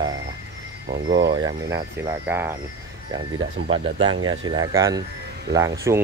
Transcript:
Monggo yang minat silakan. Yang tidak sempat datang ya silakan langsung.